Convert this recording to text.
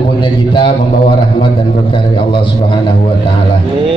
Punya kita membawa rahmat dan berkah dari Allah Subhanahu wa taala.